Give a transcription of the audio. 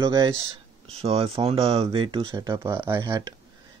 Hello guys, so I found a way to set up a iHat.